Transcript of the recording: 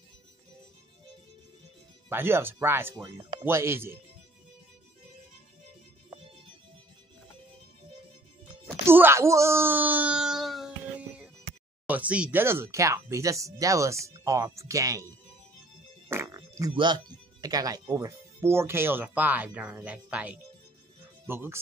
But I do have a surprise for you. What is it? Oh, see, that doesn't count because that was off game. You lucky. I got like over 4 KOs or 5 during that fight. But looks